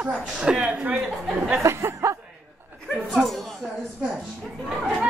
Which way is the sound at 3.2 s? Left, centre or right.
Centre.